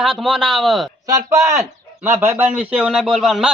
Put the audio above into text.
હાથમાં ના આવે. સરપંચ, મારા ભાઈબંધ વિશે એવું નહીં બોલવાનું. મારા.